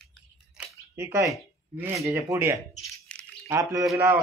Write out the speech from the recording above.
हे काय मेहंदीच्या पुड्या आपल्याला बी लावा.